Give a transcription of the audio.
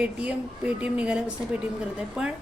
Paytm निघाल्यापासून Paytm करत आहे, पण.